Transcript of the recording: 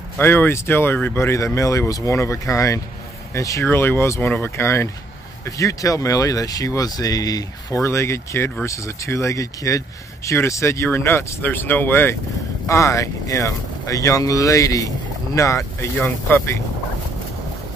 I always tell everybody that Millie was one of a kind, and she really was one of a kind. If you tell Millie that she was a four-legged kid versus a two-legged kid, she would have said you were nuts. There's no way. I am a young lady, not a young puppy.